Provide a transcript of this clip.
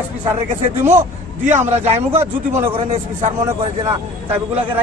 SP স্যারের কাছে দিব, দিয়ে আমরা যাইমুগা। যদি মনে করেন এসপি স্যার মনে করে যে না চাবিগুলোকে।